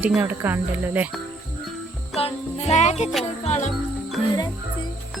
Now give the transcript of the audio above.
അവിടെ കാണണ്ടല്ലോ അല്ലേ?